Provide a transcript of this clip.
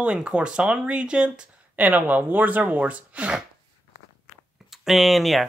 and Corson Regent. And oh well, wars are wars. And yeah,